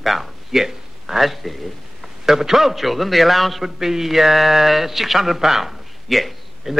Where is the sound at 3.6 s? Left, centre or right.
Centre.